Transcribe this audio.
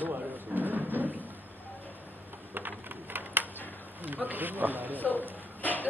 Okay. So.